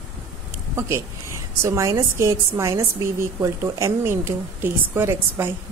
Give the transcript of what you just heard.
Okay, so minus kx minus bv equal to m into d square x by